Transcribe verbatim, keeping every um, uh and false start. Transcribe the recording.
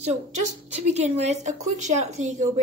So just to begin with, a quick shout out to Nico.